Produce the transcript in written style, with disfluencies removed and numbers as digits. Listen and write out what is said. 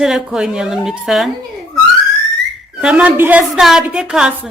Oynayalım lütfen. Tamam, biraz da abi de kalsın.